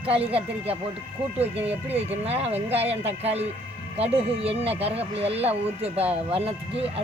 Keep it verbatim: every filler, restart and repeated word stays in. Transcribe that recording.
தக்காளி கத்திரிக்காய் போட்டு கூட்டு வைக்கணும். எப்படி வைக்கணும்னா வெங்காயம், தக்காளி, கடுகு, எண்ணெய், கருவேப்பிலை எல்லாம் ஊற்றி ப வணக்கி.